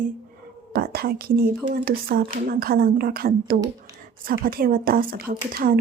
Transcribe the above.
Padakkhiṇe. Bhavatu sabbamaṅgalaṃ rakkhantu sabbadevatā sabbabuddhānu